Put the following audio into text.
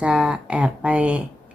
จะแอบไป